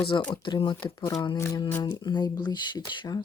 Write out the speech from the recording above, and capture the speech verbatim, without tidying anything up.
Отримати поранення на найближчий час.